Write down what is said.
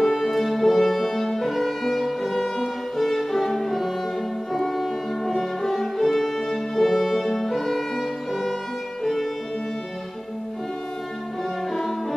(no speech)